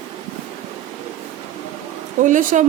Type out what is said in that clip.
ওগুলো সব।